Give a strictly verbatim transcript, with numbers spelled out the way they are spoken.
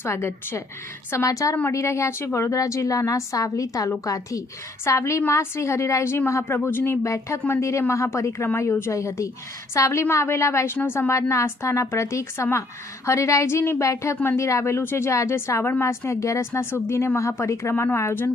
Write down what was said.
સ્વાગત છે. સમાચાર મળી રહ્યા છે વડોદરા જિલ્લાના સાવલી તાલુકાથી. સાવલીમાં શ્રી હરિરાયજી મહાપ્રભુજીની બેઠક મંદિરે મહાપરિક્રમા યોજાઈ હતી. સાવલીમાં આવેલા વૈષ્ણવ સમાજના આસ્થાના પ્રતીક સમા હરિરાયજીની બેઠક મંદિર આવેલું છે, જે આજે શ્રાવણ માસની અગિયારસના શુભ દિને મહાપરિક્રમાનું આયોજન.